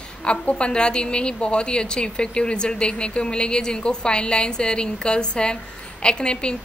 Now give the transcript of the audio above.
आपको 15 दिन में ही बहुत ही अच्छे इफेक्टिव रिजल्ट देखने को मिलेंगे। जिनको फाइन लाइन्स है, रिंकल्स है, एक्ने।